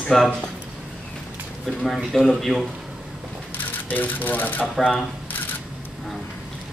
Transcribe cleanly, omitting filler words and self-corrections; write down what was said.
Club. Good morning to all of you. Thanks for Aprang.